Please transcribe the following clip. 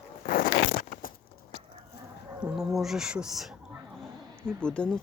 Воно може щось і буде. Ну,